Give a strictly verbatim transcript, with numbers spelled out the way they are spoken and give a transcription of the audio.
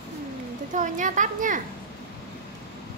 Ừ, thế thôi nhá, tắt nhá.